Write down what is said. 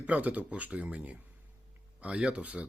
Відправте то поштою мені. А я то все.